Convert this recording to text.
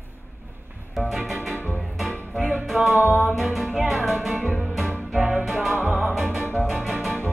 Willkommen, bienvenue, welcome.